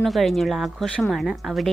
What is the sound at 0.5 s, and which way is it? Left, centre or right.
A woman's voice, centre.